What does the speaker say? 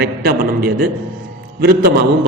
கரெக்டாக பண்ண முடியாது, விருத்தமாகவும்.